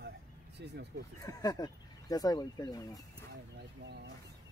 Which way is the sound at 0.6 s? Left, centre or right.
Right.